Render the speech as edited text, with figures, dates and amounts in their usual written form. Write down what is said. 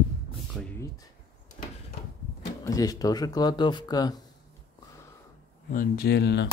Такой вид. Здесь тоже кладовка отдельно.